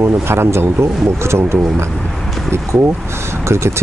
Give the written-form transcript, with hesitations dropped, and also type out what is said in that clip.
바람 정도 뭐 그 정도만 있고 그렇게.